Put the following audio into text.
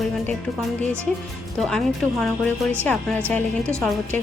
পরিমাণটা একটু কম দিয়েছি। তো আমি একটু ঘন করে করেছি, আপনারা চাইলে কিন্তু শরবতটা।